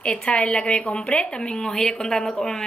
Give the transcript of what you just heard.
Esta es la que me compré, también os iré contando cómo me